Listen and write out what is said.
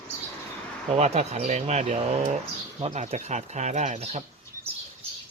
เพราะว่าถ้าขันแรงมากเดี๋ยวน็อตอาจจะขาดคาได้นะครับ